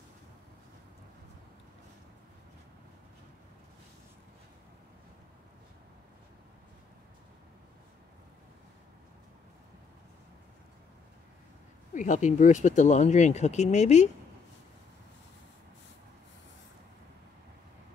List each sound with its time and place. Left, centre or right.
11.9 s speech: left